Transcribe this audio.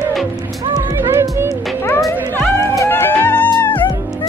How are you?